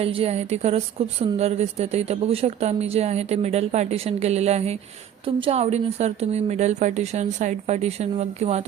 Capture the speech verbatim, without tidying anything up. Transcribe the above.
जी आहे ती खरंच खूप सुंदर दिसते. तर इथं बघू शकता, मी जे आहे ते मिडल पार्टिशन केलेलं आहे. तुमच्या आवडीनुसार तुम्ही middle partition, side partition किंवा.